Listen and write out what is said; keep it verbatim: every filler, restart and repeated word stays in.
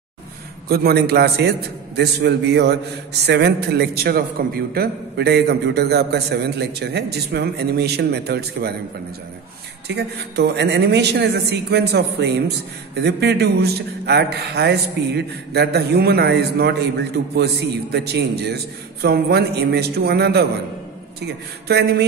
Good morning class eighth. This will be your seventh lecture of computer. बेटा ये computer का आपका seventh lecture है जिसमें हम एनिमेशन मेथड्स के बारे में पढ़ने जा रहे हैं, ठीक है। तो an animation is a sequence of frames reproduced at high speed that the human eye is not able to perceive the changes from one image to another one, ठीक है। तो एनिमेशन।